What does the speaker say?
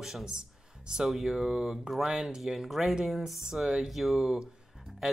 So you grind your ingredients, you add